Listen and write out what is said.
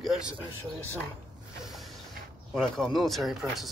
Guys, I'll show you some what I call military presses.